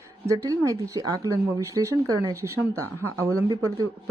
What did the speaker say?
जटिल माहितीचे आकलन व विश्लेषण करण्याची क्षमता हा अवलंबी.